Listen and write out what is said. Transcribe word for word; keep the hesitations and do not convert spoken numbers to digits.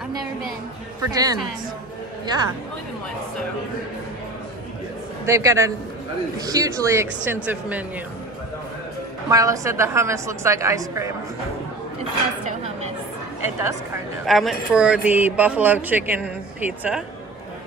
I've never been. For First Jen's. Yeah. I've only been once, so. They've got a hugely extensive menu. Marlo said the hummus looks like ice cream. It's pesto hummus. It does kind of. I went for the buffalo chicken pizza.